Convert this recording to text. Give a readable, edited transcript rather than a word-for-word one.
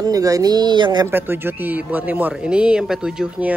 Juga ini yang MP7 di bukan Timor. Ini MP7-nya.